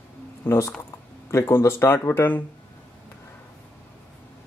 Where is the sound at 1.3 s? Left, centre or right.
Left.